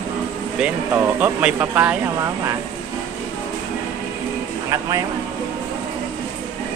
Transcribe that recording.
Bento. Oh, may papaya, mama. Angat mo yan, ma.